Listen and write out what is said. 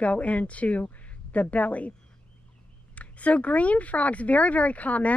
Go into the belly. So green frogs, very, very common.